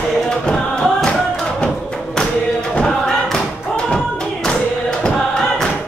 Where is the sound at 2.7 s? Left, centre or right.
Centre.